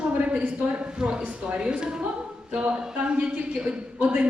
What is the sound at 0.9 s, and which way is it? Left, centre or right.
A woman's voice, right.